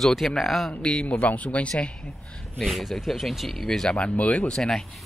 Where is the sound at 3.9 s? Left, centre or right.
Left.